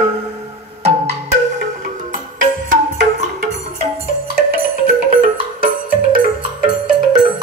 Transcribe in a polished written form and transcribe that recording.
(no speech)